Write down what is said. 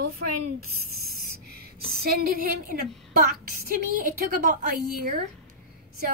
Girlfriend sending him in a box to me. It took about a year. So.